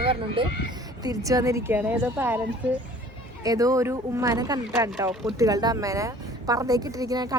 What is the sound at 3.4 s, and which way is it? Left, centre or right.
Speech, centre.